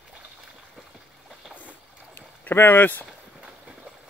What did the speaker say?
Come here, Moose.